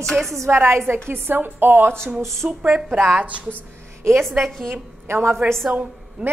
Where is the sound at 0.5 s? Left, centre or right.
Right.